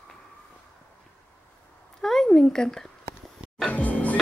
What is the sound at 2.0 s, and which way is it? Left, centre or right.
Speech, centre.